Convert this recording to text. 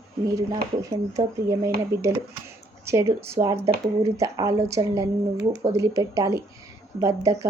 మీరు నాకు ఎంతో ప్రియమైన బిడ్డలు. చెడు స్వార్థపూరిత ఆలోచనలను నువ్వు వదిలిపెట్టాలి. బద్ధకం.